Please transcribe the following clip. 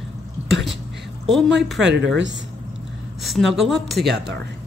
But all my predators snuggle up together.